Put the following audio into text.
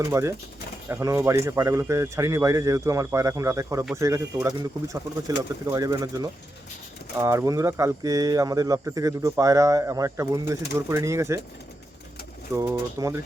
বাজে, এখনও বাড়ি এসে পায়রাগুলোকে ছাড়িনি বাইরে, যেহেতু আমার পায়রা এখন রাতে খরচ বসে হয়ে গেছে, তো ওরা কিন্তু খুবই ছটফট করছে লফটের থেকে বাইরে বেরোনোর জন্য। আর বন্ধুরা, কালকে আমাদের লফটের থেকে দুটো পায়রা আমার একটা বন্ধু এসে জোর করে নিয়ে গেছে। তো তোমাদের